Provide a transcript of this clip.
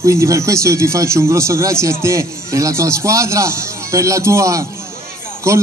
Quindi per questo io ti faccio un grosso grazie a te e alla tua squadra per la tua.